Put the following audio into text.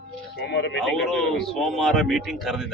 ಅವರು ಸೋಮವಾರ ಮೀಟಿಂಗ್ ಕರೆದಿದ್ದಾರೆ.